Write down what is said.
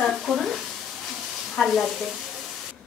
Serve করুন, ভালো লাগবে।